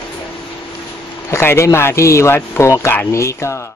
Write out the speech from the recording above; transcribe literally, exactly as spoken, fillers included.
ถ้าใครได้มาที่วัดโพธิ์อากาศนี้ก็